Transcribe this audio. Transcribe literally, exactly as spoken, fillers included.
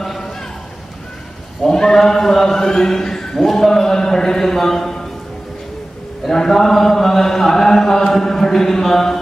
ഒമ്പതാം ക്ലാസ്സിൽ മൂത്ത മകൻ പഠിക്കുന്ന, രണ്ടാമത്തെ മകൻ നാലാം ക്ലാസ്സിൽ പഠിക്കുന്ന.